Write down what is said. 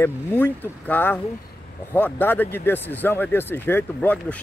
É muito carro, rodada de decisão é desse jeito, o bloco do